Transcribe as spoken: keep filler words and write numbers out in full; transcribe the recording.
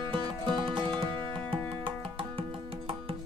(no speech)